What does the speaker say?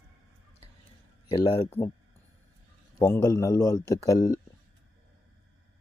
எல்லாருக்கும் பொங்கல் நல்வாழ்த்துக்கள்.